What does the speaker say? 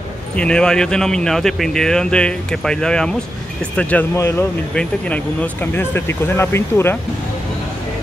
Tiene varios denominados, depende de qué país la veamos. Esta ya es modelo 2020, tiene algunos cambios estéticos en la pintura.